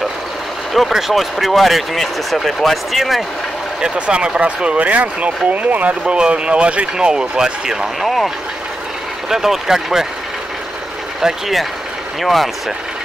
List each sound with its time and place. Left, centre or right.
0.7 s speech: centre
3.8 s speech: centre
9.3 s speech: centre
11.1 s speech: centre